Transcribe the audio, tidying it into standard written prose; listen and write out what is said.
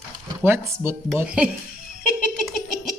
What's bot-bot?